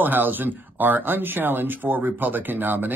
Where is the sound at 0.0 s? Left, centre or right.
Right.